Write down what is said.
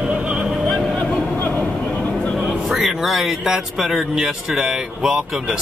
Friggin' right, that's better than yesterday. Welcome to